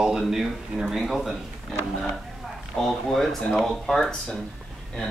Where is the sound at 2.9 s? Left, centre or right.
Centre.